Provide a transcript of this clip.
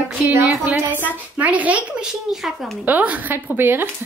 Hier neergelegd. Maar de rekenmachine die ga ik wel mee. Oh, ga je het proberen?